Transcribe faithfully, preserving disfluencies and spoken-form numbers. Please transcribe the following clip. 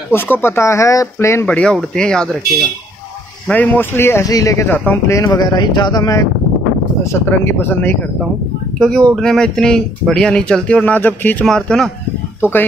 उसको पता है प्लेन बढ़िया उड़ती है, याद रखिएगा। मैं भी मोस्टली ऐसे ही लेके जाता हूँ, प्लेन वगैरह ही ज़्यादा मैं सतरंगी पसंद नहीं करता हूँ, क्योंकि वो उड़ने में इतनी बढ़िया नहीं चलती और ना जब खींच मारते हो ना तो कहीं।